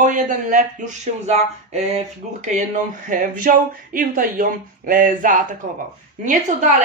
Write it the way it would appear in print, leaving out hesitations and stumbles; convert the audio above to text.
Bo jeden lew już się za figurkę jedną wziął i tutaj ją zaatakował. Nieco dalej.